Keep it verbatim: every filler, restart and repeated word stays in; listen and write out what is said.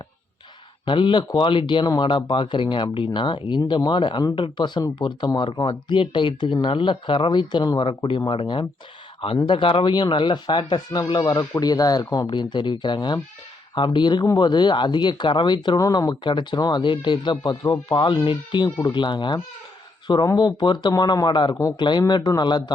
நல்ல குவாலிட்டியான மாடாக பார்க்குறீங்க அப்படின்னா இந்த மாடு ஹண்ட்ரட் பர்சன்ட் பொருத்தமாக இருக்கும். அதே டயத்துக்கு நல்ல கறவை திறன் வரக்கூடிய மாடுங்க. அந்த கறவையும் நல்ல ஃபேட்டஸ்னபிளாக வரக்கூடியதாக இருக்கும் அப்படின்னு தெரிவிக்கிறாங்க. அப்படி இருக்கும்போது அதிக கறவை திறனும் நமக்கு கிடச்சிரும். அதே டயத்தில் பத்து ரூபா பால் நெட்டியும் கொடுக்கலாங்க. ஸோ ரொம்பவும் பொருத்தமான மாடாக இருக்கும். கிளைமேட்டும் நல்லா.